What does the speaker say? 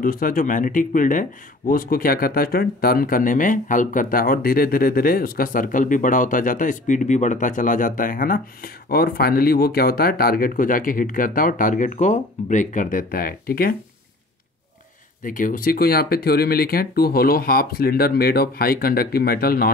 दूसरा जो magnetic field है वो उसको क्या करता है स्टूडेंट, टर्न करने में हेल्प करता है, और धीरे धीरे धीरे उसका सर्कल भी बड़ा होता जाता है, स्पीड भी बढ़ता चला जाता है, है ना। और फाइनली वो क्या होता है, टारगेट को जाके हिट करता है और टारगेट को ब्रेक कर देता है, ठीक है। देखिए उसी को यहाँ पे थ्योरी में लिखे हैं, two hollow half cylinder made of high conductive metal.